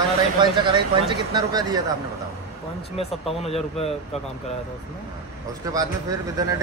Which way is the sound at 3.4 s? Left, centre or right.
Centre.